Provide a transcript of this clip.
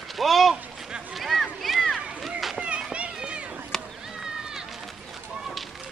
Ball.